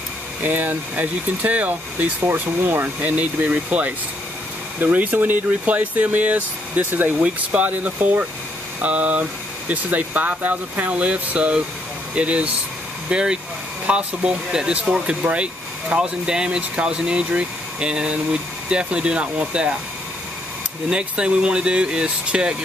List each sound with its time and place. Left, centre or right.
0.4 s speech: right
7.2 s speech: centre
20.9 s speech: centre